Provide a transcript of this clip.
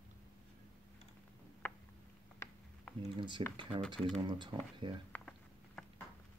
You can see the cavities on the top here.